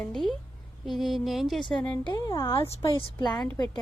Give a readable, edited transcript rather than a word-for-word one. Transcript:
అండి. ఇది నేను చేశానంటే all spice plant పెట్టాను.